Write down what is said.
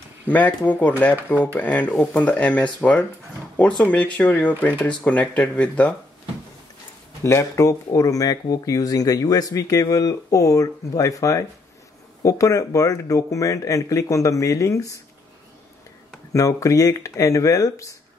MacBook or laptop and open the MS Word. Also make sure your printer is connected with the laptop or a MacBook using a USB cable or Wi-Fi. Open a Word document and click on the mailings. Now create envelopes.